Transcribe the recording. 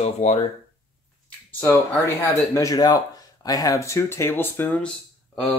Of water. So I already have it measured out. I have 2 tablespoons of